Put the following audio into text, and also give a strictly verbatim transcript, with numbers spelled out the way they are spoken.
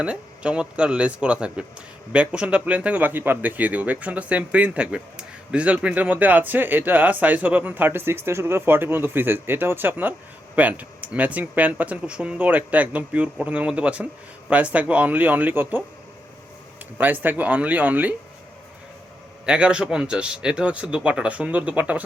এখানে চমৎকার লেস করা থাকবে। ব্যাক পোর্শনটা প্লেন থাকবে, বাকি পার্ট দেখিয়ে দেবো। ব্যাক পোর্শনটা সেম প্রিন্ট থাকবে, ডিজিটাল প্রিন্টের মধ্যে আছে। এটা সাইজ হবে আপনার থার্টি সিক্স থেকে শুরু করে ফর্টি পর্যন্ত ফ্রি সাইজ। এটা হচ্ছে আপনার pant, matching pant পাচ্ছেন, খুব সুন্দর একটা একদম পিওর কটনের মধ্যে পাচ্ছেন। প্রাইস থাকবে অনলি অনলি কত? প্রাইস থাকবে অনলি অনলি এগারোশো পঞ্চাশ। এটা হচ্ছে দুপাট্টাটা, সুন্দর দুপাট্টা পাচ্ছেন।